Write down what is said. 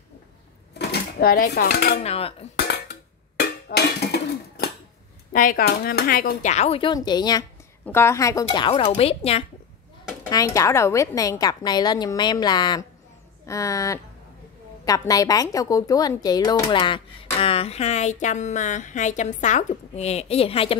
Rồi đây còn con nào, đây còn hai con chảo của chú anh chị nha. Coi hai con chảo đầu bếp nha. Hai con chảo đầu bếp này, cặp này lên giùm em là cặp này bán cho cô chú anh chị luôn là 260 ngàn, cái gì.